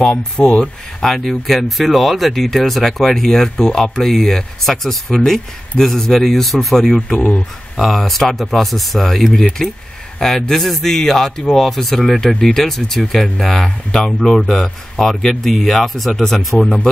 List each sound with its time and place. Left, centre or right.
0.1 s speech: centre
1.0 s speech: centre
7.2 s speech: left
7.7 s speech: centre